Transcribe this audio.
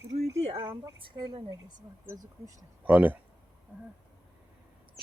Kuruydu ya. Aa, bak çıkayla neredeyse bak gözükmüşler. Hani? Aha.